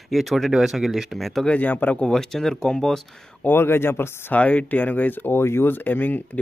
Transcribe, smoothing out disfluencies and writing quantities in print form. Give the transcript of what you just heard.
ये छोटे डिवाइसों की लिस्ट में। तो गाइस यहाँ पर आपको voice changer combos और गाइस यहाँ पर साइट यानी गाइस और यूज एमिंग।